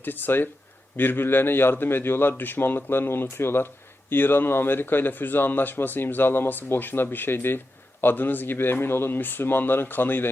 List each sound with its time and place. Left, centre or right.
0.0 s speech: left